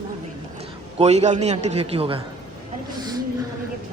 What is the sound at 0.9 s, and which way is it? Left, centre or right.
A man's voice, right.